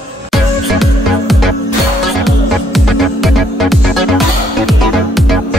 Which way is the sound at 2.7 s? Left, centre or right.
Centre.